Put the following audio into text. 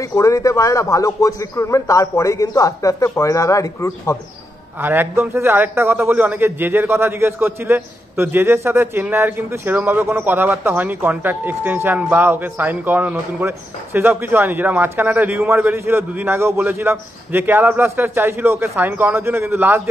করে নিতে পারে না, ভালো কোচ রিক্রুটমেন্ট, তারপরেই কিন্তু আস্তে আস্তে ফরেনাররা রিক্রুট হবে। আর একদম শেষে আরেকটা কথা বলি, অনেকে জেজের কথা জিজ্ঞেস করছিলে, তো জেজের সাথে চেন্নাইয়ের কিন্তু সেরকমভাবে কোনো কথাবার্তা হয়নি, কন্ট্রাক্ট এক্সটেনশন বা ওকে সাইন করানো নতুন করে সেসব কিছু হয়নি। যেটা মাঝখানে একটা রিউমার বেরিয়েছিল, দুদিন আগেও বলেছিলাম যে কেরালা ব্লাস্টার্স চাইছিল ওকে সাইন করানোর জন্য, কিন্তু লাস্ট